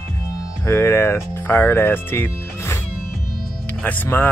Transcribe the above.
Hood ass, pirate ass teeth. I smile.